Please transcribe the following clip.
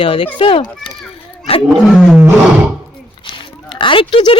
দেখছো? আরেকটু জোরে।